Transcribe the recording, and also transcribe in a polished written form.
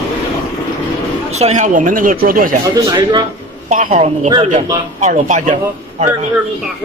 算一下我们那个桌多少钱？啊，这哪一桌？ 8号那个包间，2楼8间。 2楼8号。